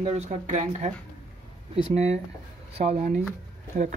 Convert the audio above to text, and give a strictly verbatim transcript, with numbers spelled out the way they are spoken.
अंदर उसका क्रैंक है, इसमें सावधानी रख।